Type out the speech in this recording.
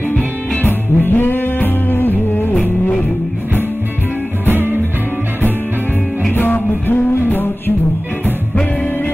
Yeah, yeah, yeah. You got me doing what you want. Baby.